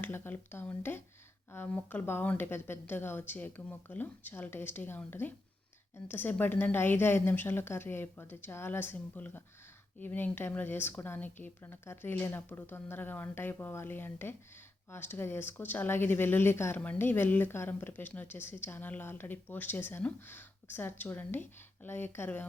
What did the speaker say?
అట్లా కలుపుతూ ఉంటే ఆ ముక్కలు బాగుంటాయి, పెద్ద పెద్దగా వచ్చి ఎగ్ ముక్కలు చాలా టేస్టీగా ఉంటుంది. ఎంతసేపు పట్టిందంటే 5 నిమిషాల్లో కర్రీ అయిపోద్ది. చాలా సింపుల్గా ఈవినింగ్ టైంలో చేసుకోవడానికి, ఎప్పుడైనా కర్రీ లేనప్పుడు తొందరగా వంట అయిపోవాలి అంటే ఫాస్ట్గా చేసుకోవచ్చు. అలాగే ఇది వెల్లుల్లి కారం అండి. వెల్లుల్లి కారం ప్రిపరేషన్ వచ్చేసి ఛానల్లో ఆల్రెడీ పోస్ట్ చేశాను, ఒకసారి చూడండి. అలాగే.